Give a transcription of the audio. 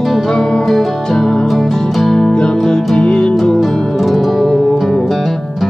Hard times come again no more.